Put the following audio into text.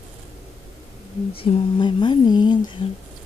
Using all my money and then.